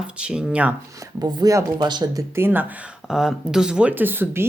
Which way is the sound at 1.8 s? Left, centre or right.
Right.